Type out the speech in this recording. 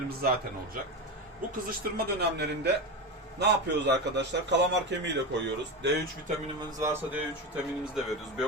Zaten olacak. Bu kızıştırma dönemlerinde ne yapıyoruz arkadaşlar? Kalamar kemiği de koyuyoruz. D3 vitaminimiz varsa D3 vitaminimizi de veriyoruz.